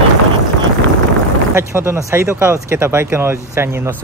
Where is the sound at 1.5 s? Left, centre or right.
Centre.